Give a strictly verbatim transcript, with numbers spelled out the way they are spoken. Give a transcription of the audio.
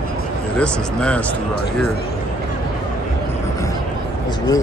Yeah, this is nasty right here. It's really.